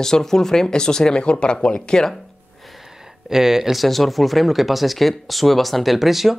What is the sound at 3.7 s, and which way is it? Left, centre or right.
Speech, centre.